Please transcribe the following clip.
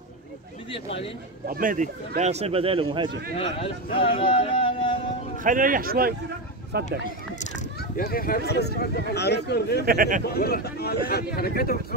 بدي يطلع لي أبو مهدي لا يصير بداله مهاجم. لا لا لا لا، خليني أريح شوي. صدق. يا أخي حارسكم غير حركاته.